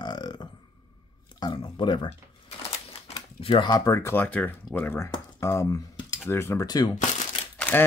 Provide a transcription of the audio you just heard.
I don't know, whatever. If you're a Hotbird collector, whatever. So there's number 2.